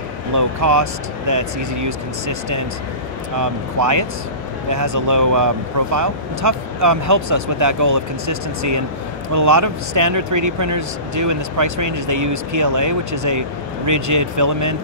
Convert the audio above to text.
Low cost, that's easy to use, consistent, quiet, it has a low profile. Tough helps us with that goal of consistency, and what a lot of standard 3D printers do in this price range is they use PLA, which is a rigid filament.